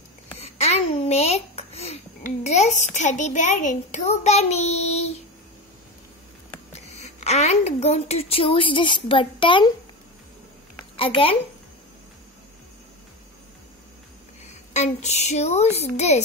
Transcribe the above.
And make this teddy bear into Benny. And going to choose this button again and choose this.